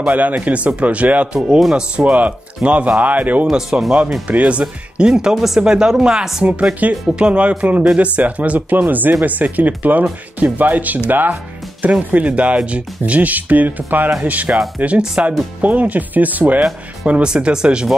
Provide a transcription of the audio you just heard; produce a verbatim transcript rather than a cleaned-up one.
Trabalhar naquele seu projeto, ou na sua nova área, ou na sua nova empresa, e então você vai dar o máximo para que o plano A e o plano B dê certo, mas o plano Z vai ser aquele plano que vai te dar tranquilidade de espírito para arriscar. E a gente sabe o quão difícil é quando você tem essas